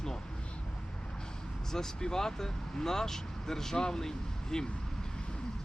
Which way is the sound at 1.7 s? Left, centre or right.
Centre.